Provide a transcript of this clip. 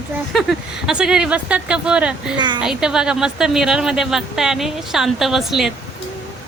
असं घरी बसतात का पोरं? नाही. इथं बघा, मस्त मिररमध्ये बघताय आणि शांत बसलेत.